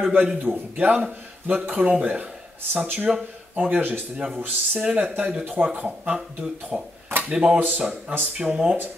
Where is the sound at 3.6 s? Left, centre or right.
Right.